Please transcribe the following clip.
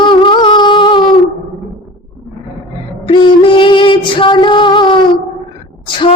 প্রেমে ছলো।